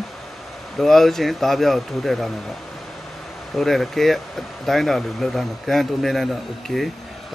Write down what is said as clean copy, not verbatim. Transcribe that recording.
လိုအပ်လို့ရှိရင်သားပြကိုထိုးထည့်ထားမယ်ပေါ့။ထိုးတဲ့ကေအတိုင်းတာလူလောက်ထားမယ်။ကန်တိုးမြင်လိုက်တော့ okay။